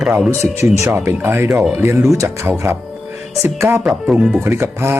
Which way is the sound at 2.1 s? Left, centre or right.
Right.